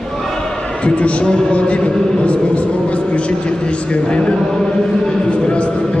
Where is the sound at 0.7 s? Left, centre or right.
Left.